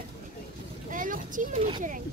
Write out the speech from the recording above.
Nog 10 minuten denk ik.